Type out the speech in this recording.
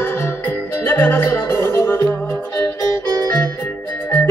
Ne bɛ n ka sɔrɔ ko ɲuman dɔn.